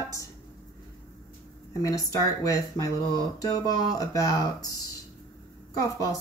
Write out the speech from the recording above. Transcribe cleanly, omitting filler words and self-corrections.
I'm gonna start with my little dough ball about golf ball